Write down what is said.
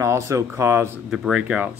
Also cause the breakouts.